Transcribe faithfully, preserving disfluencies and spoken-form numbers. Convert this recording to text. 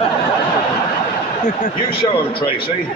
You show 'em, Tracy.